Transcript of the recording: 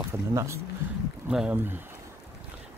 And that's.